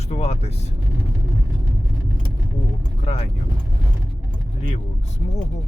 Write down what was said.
Влаштуватись у крайню ліву смугу.